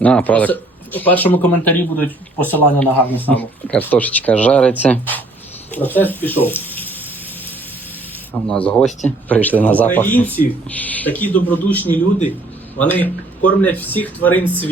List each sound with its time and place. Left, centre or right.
0.0 s speech: centre
8.3 s speech: centre